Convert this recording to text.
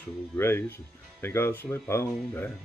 Graces, think I'll slip on down.